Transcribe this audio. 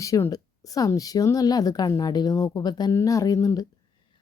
സംശയമൊന്നുമല്ല, അത് കണ്ണാടിയിൽ നോക്കുമ്പോൾ തന്നെ അറിയുന്നുണ്ട്.